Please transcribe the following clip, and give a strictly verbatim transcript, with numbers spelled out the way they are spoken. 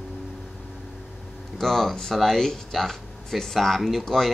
ก็สไลด์จากเฟสสามนิ้วก้อย